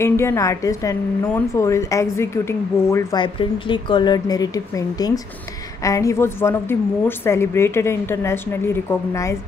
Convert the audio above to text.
Indian artist and known for his executing bold, vibrantly colored narrative paintings, and he was one of the most celebrated and internationally recognized.